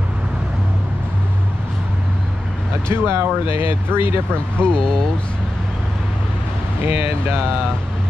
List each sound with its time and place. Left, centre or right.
2.9 s speech: right
4.3 s speech: centre